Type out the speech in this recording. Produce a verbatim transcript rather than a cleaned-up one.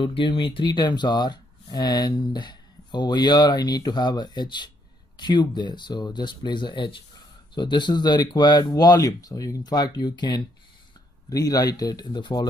Would give me three times R, and over here I need to have a h cube there, so just place a h. So this is the required volume. So you, in fact you can rewrite it in the following.